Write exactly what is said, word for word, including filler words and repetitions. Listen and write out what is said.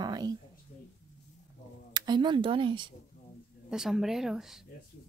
Ay. Hay montones de sombreros.